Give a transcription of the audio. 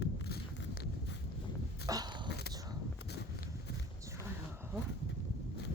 아, 추워. 추워요.